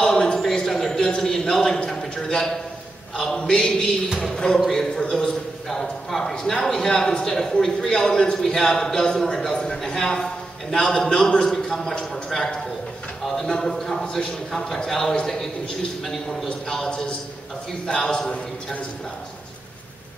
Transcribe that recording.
Elements based on their density and melting temperature that may be appropriate for those balance of properties. Now we have, instead of 43 elements, we have a dozen or a dozen and a half, and now the numbers become much more tractable. The number of compositionally complex alloys that you can choose from any one of those palettes is a few thousand or a few tens of thousands.